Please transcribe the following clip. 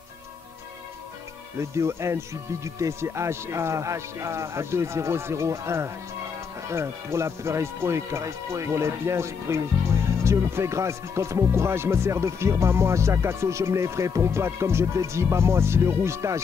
Le DON suivi du TCHA en 2001 1 pour la perestroïka, pour les biens pris. Dieu me fait grâce quand mon courage me sert de firmament. À chaque assaut je me lèverai pour me battre comme je te l'ai dit maman. Si le rouge tâche.